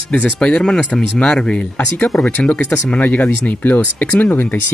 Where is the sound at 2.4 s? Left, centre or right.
Centre.